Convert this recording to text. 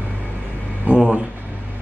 От.